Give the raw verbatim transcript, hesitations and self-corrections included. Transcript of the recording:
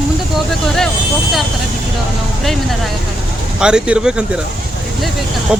ಮುಂದಕ್ಕೆ ಹೋಗ್ಬೇಕು ಅಂದರೆ ಹೋಗ್ತಾ ಇರ್ತಾರೆ ಮಿಕ್ಕಿದವರೆಲ್ಲ. ಒಬ್ಬರೇ ವಿನ್ನರ್ ಆಗಕ್ಕಾಗಲ್ಲ. ಆ ರೀತಿ ಇರ್ಬೇಕಂತೀರಾ? ಇರಲೇಬೇಕಲ್ಲ.